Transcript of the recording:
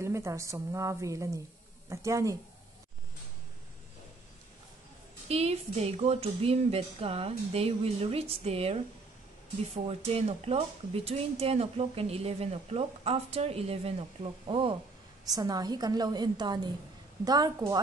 Kilometer 50 vel a ni a tia ni. If they go to Bhimbetka, they will reach there before 10 o'clock, between 10 o'clock and 11 o'clock, after 11 o'clock. Oh, sana hi kan lo en ta ni. Dar ko.